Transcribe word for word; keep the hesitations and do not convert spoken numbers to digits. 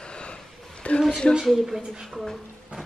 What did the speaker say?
И лучше вообще не пойти в школу.